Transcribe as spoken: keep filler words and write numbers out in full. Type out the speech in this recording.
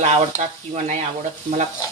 आवडतात किंवा नाही आवडत मला.